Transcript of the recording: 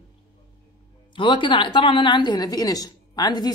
هو كده طبعا أنا عندي هنا V initial وعندي V.